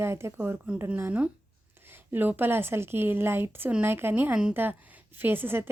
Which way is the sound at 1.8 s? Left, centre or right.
Right.